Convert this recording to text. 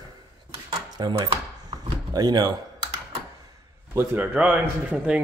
I'm like, you know, looked at our drawings and different things.